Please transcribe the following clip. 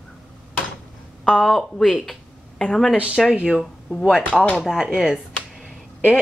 All week. And I'm going to show you what all of that is.